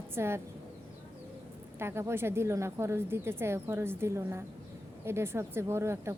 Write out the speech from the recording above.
বাচ্চার টাকা পয়সা দিল না, খরচ দিতে চায় খরচ দিল না, এটা সবচেয়ে বড় একটা।